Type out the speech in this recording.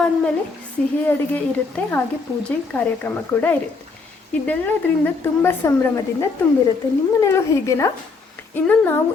ಅಂದಮೇಲೆ ಸಿಹಿ ಅಡುಗೆ ಇರುತ್ತೆ, ಹಾಗೆ ಪೂಜೆ ಕಾರ್ಯಕ್ರಮ ಕೂಡ ಇರುತ್ತೆ. ಇದೆಲ್ಲದರಿಂದ ತುಂಬ ಸಂಭ್ರಮದಿಂದ ತುಂಬಿರುತ್ತೆ. ನಿಮ್ಮನೇಲೂ ಹೀಗೇನಾ? ಇನ್ನು ನಾವು.